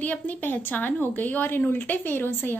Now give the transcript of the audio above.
अपनी पहचान हो गई और इन उल्टे फेरों से।